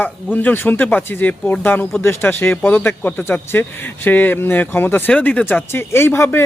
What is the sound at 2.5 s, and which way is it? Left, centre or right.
A man's voice, left.